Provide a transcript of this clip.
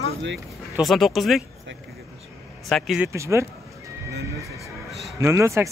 99lik 871 00.